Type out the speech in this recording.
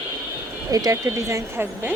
এটা একটা ডিজাইন থাকবে।